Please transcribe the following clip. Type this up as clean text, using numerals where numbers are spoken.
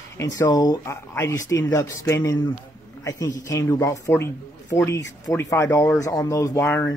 And so I just ended up spending, I think it came to about $40, $45 on those wiring.